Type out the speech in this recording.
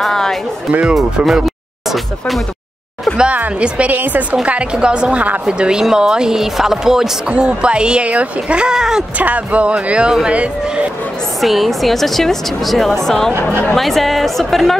Foi meio. Nossa, foi muito. Mano, experiências com cara que gozam rápido e morre e fala, pô, desculpa aí eu fico, ah, tá bom, viu? Mas. Sim, eu já tive esse tipo de relação, mas é super normal.